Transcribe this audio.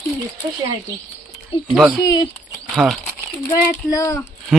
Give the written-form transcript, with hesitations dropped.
कशी आहे ती? बघ. ठुशी, हा. गळ्यातलं.